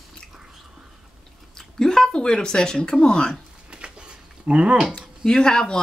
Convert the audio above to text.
You have a weird obsession. Come on. Mm-hmm. You have one.